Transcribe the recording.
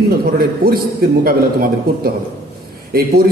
ধরনের পরিস্থিতির মোকাবেলা তোমাদের করতে হবে। এই।